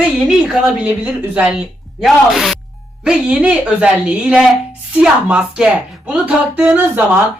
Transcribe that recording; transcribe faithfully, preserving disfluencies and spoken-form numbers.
Ve yeni yıkanabilebilir özellik ya ve yeni özelliğiyle siyah maske. Bunu taktığınız zaman.